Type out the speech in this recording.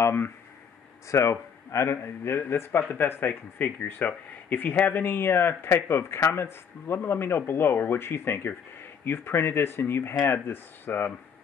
So I don't. That's about the best I can figure. So if you have any type of comments, let me know below, or what you think. If you've printed this and you've had this